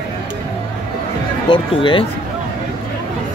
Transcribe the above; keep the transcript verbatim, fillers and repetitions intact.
Portugués.